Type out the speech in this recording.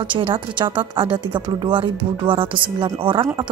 China tercatat ada 32.209 orang atau